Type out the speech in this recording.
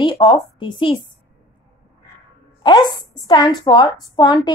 Of disease. S stands for spontaneous.